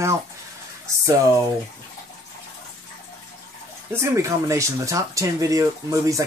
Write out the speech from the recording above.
Out. So, this is going to be a combination of the top 10 video movies I